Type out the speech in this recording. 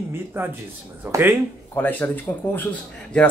Limitadíssimas, ok? Colégio de Concursos,